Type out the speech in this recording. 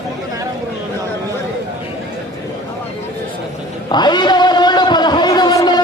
ఐదవ రౌండ్ 1500.